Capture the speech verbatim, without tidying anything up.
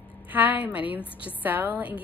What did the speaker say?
Hi, my name is Giselle.